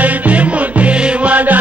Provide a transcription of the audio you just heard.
Ìdímù tí wọ́n dá.